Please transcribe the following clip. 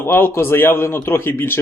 В Алко заявлено трохи більше.